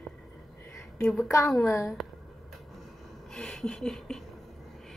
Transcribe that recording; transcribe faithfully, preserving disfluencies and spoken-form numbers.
你不杠吗？